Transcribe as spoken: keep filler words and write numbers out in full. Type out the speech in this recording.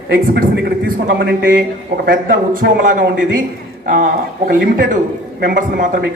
ఎగ్జిబిట్స్ని ఇక్కడ తీసుకుని రమ్మనంటే ఒక పెద్ద ఉత్సవం లాగా ఉండేది. ఆ, ఒక లిమిటెడ్ మెంబర్స్ని మాత్రమే.